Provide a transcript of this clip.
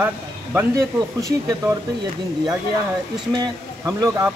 बंदे को खुशी के तौर पे ये दिन दिया गया है। इसमें हम लोग आप।